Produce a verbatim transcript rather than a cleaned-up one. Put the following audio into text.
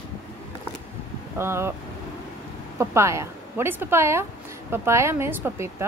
Uh, papaya. What is papaya? Papaya means papita.